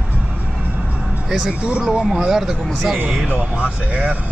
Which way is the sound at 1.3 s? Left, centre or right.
Centre.